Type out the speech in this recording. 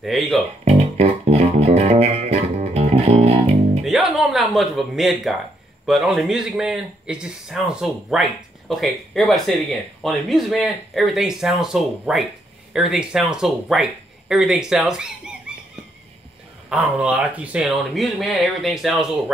There you go. Now y'all know I'm not much of a mid guy, but on the Musicman, it just sounds so right. Okay, everybody say it again. On the Music Man, everything sounds so right. Everything sounds so right. Everything sounds... I don't know, I keep saying on the Music Man, everything sounds so right.